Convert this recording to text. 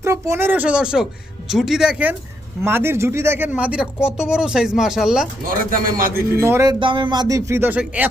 1500। দর্শক ঝুটি দেখেন, মাদির ঝুটি দেখেন, মাদিরা কত বড় সাইজ মাশাআল্লাহ। নরের দামে মাদি ফ্রি। নরের দামে মাদি ফ্রি। দর্শক।